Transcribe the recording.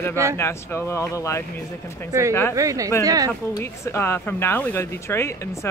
About Nashville, all the live music and things like that. Very nice. But in a couple weeks from now, we go to Detroit, and so.